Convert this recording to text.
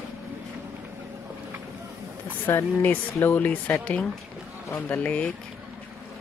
The sun is slowly setting on the lake.